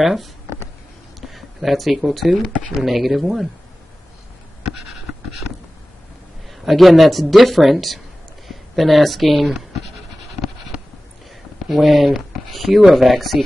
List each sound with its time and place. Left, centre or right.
0.0 s speech: centre
1.2 s a sound: centre
2.0 s speech: centre
6.6 s speech: centre
11.7 s speech: centre